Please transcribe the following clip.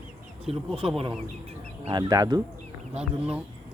ছিল পোষা পরামানিক। আর দাদু? দাদুর নাম।